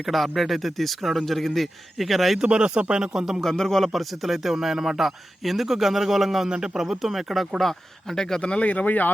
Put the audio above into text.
ఇక్కడ అప్డేట్ అయితే తీసుకురావడం జరిగింది. ఇక రైతు భరోసా పైన కొంత గందరగోళ పరిస్థితులు అయితే ఉన్నాయన్నమాట. ఎందుకు గందరగోళంగా ఉందంటే ప్రభుత్వం ఎక్కడా కూడా అంటే గత నెల 26